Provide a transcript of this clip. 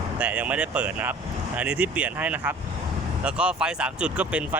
แต่ยังไม่ได้เปิดนะครับ อันนี้ที่เปลี่ยนให้นะครับ แล้วก็ไฟ 3 จุดก็เป็นไฟ